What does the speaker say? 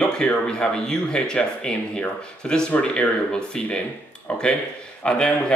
Look here, we have a UHF in here. So this is where the aerial will feed in, okay? And then we